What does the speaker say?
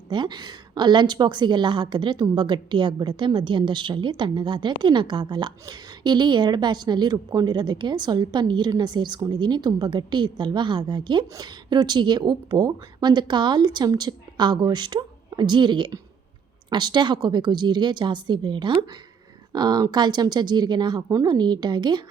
Lunch ಬಾಕ್ಸಿಗೆಲ್ಲ ಹಾಕಿದ್ರೆ ತುಂಬ ಗಟ್ಟಿಯಾಗಿಬಿಡುತ್ತೆ, ಮಧ್ಯಾಹ್ನದಷ್ಟರಲ್ಲಿ ತಣ್ಣಗಾದರೆ ತಿನ್ನೋಕ್ಕಾಗಲ್ಲ. ಇಲ್ಲಿ ಎರಡು ಬ್ಯಾಚ್ನಲ್ಲಿ ರುಬ್ಕೊಂಡಿರೋದಕ್ಕೆ ಸ್ವಲ್ಪ ನೀರನ್ನು ಸೇರಿಸ್ಕೊಂಡಿದ್ದೀನಿ, ತುಂಬ ಗಟ್ಟಿ ಇತ್ತಲ್ವ, ಹಾಗಾಗಿ. ರುಚಿಗೆ ಉಪ್ಪು, ಒಂದು ಕಾಲು ಚಮಚ ಆಗುವಷ್ಟು ಜೀರಿಗೆ ಅಷ್ಟೇ ಹಾಕ್ಕೋಬೇಕು, ಜೀರಿಗೆ ಜಾಸ್ತಿ ಬೇಡ. ಕಾಲು ಚಮಚ ಜೀರಿಗೆನ ಹಾಕ್ಕೊಂಡು ನೀಟಾಗಿ.